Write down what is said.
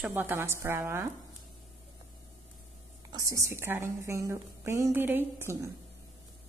Deixa eu botar mais pra lá, pra vocês ficarem vendo bem direitinho.